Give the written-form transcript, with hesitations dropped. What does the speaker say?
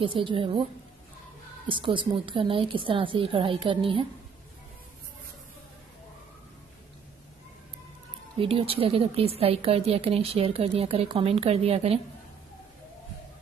से जो है वो इसको स्मूथ करना है, किस तरह से ये कढ़ाई करनी है। वीडियो अच्छी लगे तो प्लीज़ लाइक कर दिया करें, शेयर कर दिया करें, कमेंट कर दिया करें।